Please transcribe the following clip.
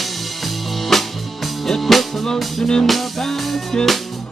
It put the lotion in the basket.